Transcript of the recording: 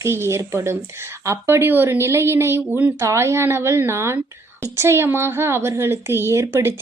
ஏற்படும். அப்படி ஒரு நிலையினை உன் தாயானவள் நான் நிச்சயமாக அவர்களுக்கு ஏற்படுத்தி.